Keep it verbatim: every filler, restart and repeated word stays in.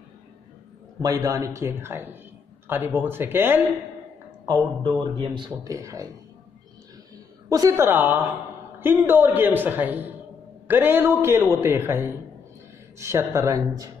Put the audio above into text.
मैदानी खेल है। आदि बहुत से खेल आउटडोर गेम्स होते हैं। उसी तरह इंडोर गेम्स है, घरेलू खेल होते हैं, शतरंज।